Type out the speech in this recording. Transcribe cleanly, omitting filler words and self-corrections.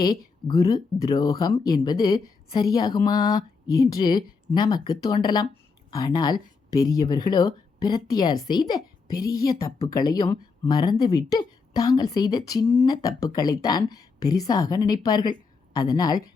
குரு துரோகம் என்பது சரியாகுமா என்று நமக்கு தோன்றலாம். ஆனால் பெரியவர்களோ பிரத்தியார் செய்த பெரிய தப்புக்களையும் மறந்துவிட்டு தாங்கள் செய்த சின்ன தப்புக்களைத்தான் பெரிசாக நினைப்பார்கள். அதனால்